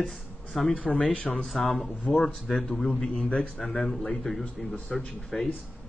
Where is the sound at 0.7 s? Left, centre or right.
Centre.